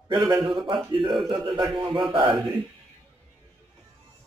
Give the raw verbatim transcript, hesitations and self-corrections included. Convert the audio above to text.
Pelo menos essa partida o Santa está com uma vantagem.